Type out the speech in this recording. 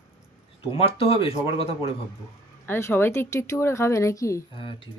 তোমার তো হবে, সবার কথা পরে ভাববো। আরে সবাই তো একটু একটু করে খাবে নাকি? হ্যাঁ ঠিক।